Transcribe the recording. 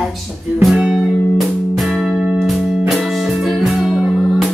Like she do.